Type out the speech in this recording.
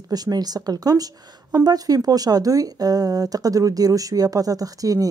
باش ما يلصق لكمش. ومن بعد في poche à douille تقدروا ديروا شوية pâte à tartiner.